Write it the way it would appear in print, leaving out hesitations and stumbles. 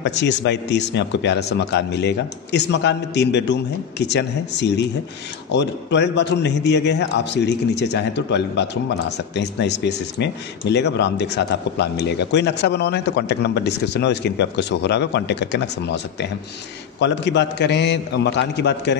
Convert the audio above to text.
25 by 30 में आपको प्यारा सा मकान मिलेगा। इस मकान में 3 बेडरूम है, किचन है, सीढ़ी है और टॉयलेट बाथरूम नहीं दिया गया है। आप सीढ़ी के नीचे चाहें तो टॉयलेट बाथरूम बना सकते हैं, इतना स्पेस इसमें मिलेगा। बरामदे के साथ आपको प्लान मिलेगा। कोई नक्शा बनवाना है तो contact number description और स्क्रीन पे आपको शो हो रहा होगा, कॉन्टैक्ट करके नक्शा बनवा सकते हैं। कॉलम की बात करें, मकान की बात करें।